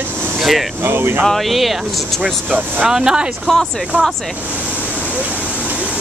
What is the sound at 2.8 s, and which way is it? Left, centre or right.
Speech, centre.